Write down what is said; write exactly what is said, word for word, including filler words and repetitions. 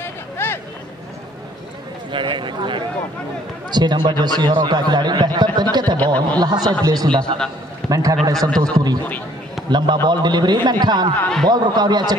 छह number Jersey हरो का खिलाड़ी बेहतर तरीके से बॉल लहा से प्लेस ला मेनखान नोडे संतोष तुरी लंबा बॉल डिलीवरी मेनखान बॉल रुकाव रिया।